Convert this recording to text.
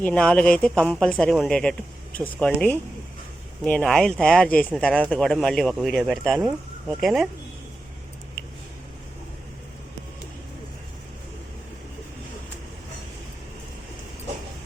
ఈ నాలుగైతే కంపల్సరీ ఉండేటట్టు చూసుకోండి. నేను ఆయిల్ తయారు చేసిన తర్వాత కూడా మళ్ళీ ఒక వీడియో పెడతాను, ఓకేనా?